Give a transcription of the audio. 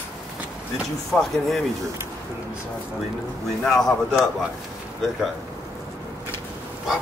Did you fucking hear me, Drew? We now have a dirt bike. Look at it.